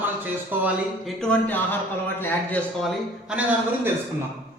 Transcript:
చేసుకోవాలి, ఎటువంటి ఆహారపు అలవాట్లు యాడ్ చేసుకోవాలి అనే దాని గురించి తెలుసుకున్నాం.